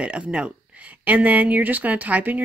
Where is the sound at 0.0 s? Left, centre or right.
Centre.